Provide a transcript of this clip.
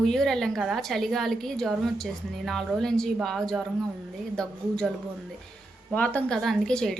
ఉయ్యూరు వెళ్ళాం కదా, చలిగాలికి జ్వరం వచ్చేసింది. 4 రోజుల నుంచి బాగా జ్వరంగా ఉంది, దగ్గు జలుబు ఉంది, వాతం కదా, అందుకే చేయట్లేదు.